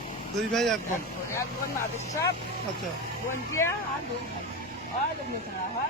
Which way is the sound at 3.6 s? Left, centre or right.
Centre.